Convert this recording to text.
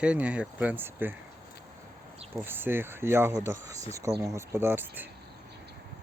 Як в принципі по всіх ягодах в сільському господарстві.